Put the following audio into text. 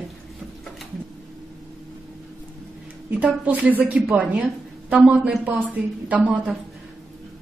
Итак, после закипания томатной пасты и томатов.